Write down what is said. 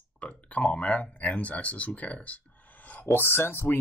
But come on, man, n's, x's, who cares? Well, since we